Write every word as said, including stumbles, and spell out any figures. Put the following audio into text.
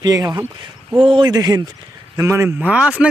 পেয়ে গেলাম। ওই দেখেন, মানে মাছ না।